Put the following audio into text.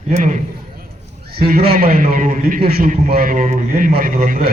ಏನು ಸಿದ್ದರಾಮಯ್ಯನವರು, ಡಿ.ಕೆ. ಶಿವಕುಮಾರ್ ಅವರು ಏನ್ ಮಾಡಿದ್ರು ಅಂದ್ರೆ.